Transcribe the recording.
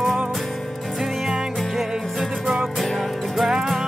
To the angry caves of the broken underground.